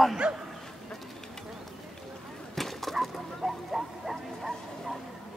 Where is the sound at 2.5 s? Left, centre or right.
Centre.